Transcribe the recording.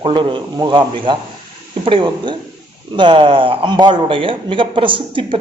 கொல்லூர் மூகாம்பிகா, இப்படி வந்து இந்த அம்பாளுடைய மிக பிரசித்தி.